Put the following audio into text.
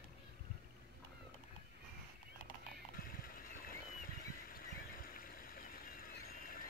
(no speech)